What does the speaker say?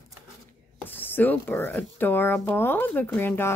Super adorable. The granddaughter.